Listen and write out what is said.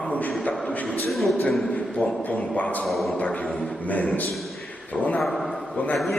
Mamusiu, tatusiu, czemu ten pan Baca, on tak ją męczy? To ona nie.